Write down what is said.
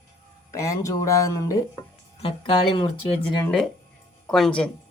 Pan ചൂടാകുന്നുണ്ട്. തക്കാളി മുറിച്ച് വെച്ചിട്ടുണ്ട്. കൊഞ്ചൻ.